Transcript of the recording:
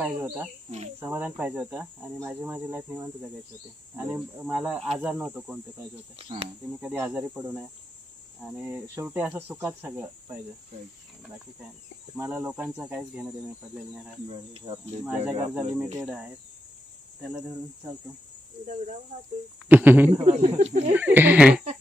पाहिजे होता, समाधान पाहिजे होता आणि माझी माझी लाईफ निवांत जगायची होती आणि मला आजार नव्हतं कोणते पाहिजे होते, की मी कधी आजारी पडू नये आणि शेवटी असं सुखात सगळं पाहिजे, बाकी काय नाही. मला लोकांचं काहीच घेणं देणं पडलेलं नाही राहत. माझ्या गरजा लिमिटेड आहेत, त्याला धरून चालतो.